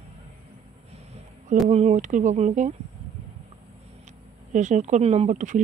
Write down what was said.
অলপ সময় ৱেইট কৰিব আপোনালোকে। ৰেচন কাৰ্ড নম্বৰটো ফিল।